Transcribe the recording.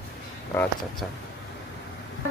আচ্ছা আচ্ছা।